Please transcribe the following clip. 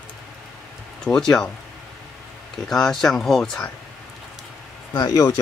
左脚给它向后踩，那右脚。